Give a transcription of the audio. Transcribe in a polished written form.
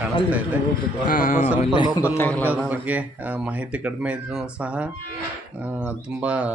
ಕಾಣಿಸ್ತಾ ಇದೆ. ಸ್ವಲ್ಪ ಲೋಕಲ್ನವ್ರಿಗೆ ಅದ್ರ ಬಗ್ಗೆ ಮಾಹಿತಿ ಕಡಿಮೆ ಇದ್ರೂ ಸಹ ತುಂಬ.